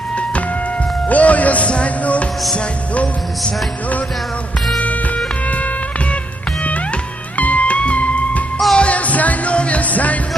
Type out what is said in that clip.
Oh yes, I know, yes, I know, yes, I know now. Oh yes, I know, yes, I know.